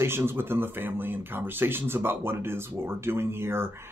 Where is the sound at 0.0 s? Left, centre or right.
Right.